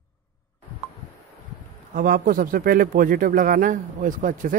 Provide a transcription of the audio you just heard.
अब आपको सबसे पहले पॉजिटिव लगाना है और इसको अच्छे से।